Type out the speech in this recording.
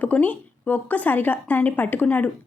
ఒక్కసారిగా తనని పట్టుకున్నాడు.